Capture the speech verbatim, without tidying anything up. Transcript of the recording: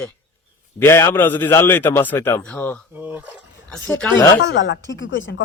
বিয়াই, আমরা যদি জাল লইতাম মাছ পাইতাম। হ্যাঁ, আজকে কাম সত্যি কপাল বালা, ঠিকই কইছেন।